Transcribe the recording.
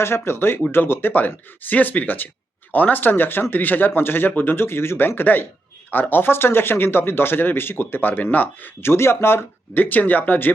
আসে আপনি ততই উইথড্রল করতে পারেন সিএসপির কাছে। অনার্স ট্রানজাকশন 30,000, 50,000 পর্যন্ত কিছু কিছু ব্যাংক দেয়। আর অফার্স ট্রানজাকশন কিন্তু আপনি 10,000-এর বেশি করতে পারবেন না। যদি আপনার দেখছেন যে আপনার যে